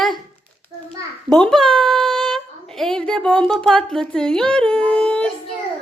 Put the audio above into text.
Bomba. Bomba. Evde bomba patlatıyoruz.